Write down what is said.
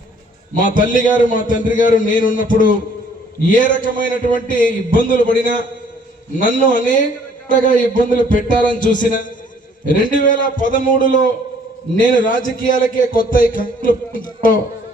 మా తల్లి గారు, మా తండ్రి గారు నేనున్నప్పుడు ఏ రకమైనటువంటి ఇబ్బందులు పడినా, నన్ను అనేకగా ఇబ్బందులు పెట్టాలని చూసిన 2013లో నేను రాజకీయాలకే కొత్త.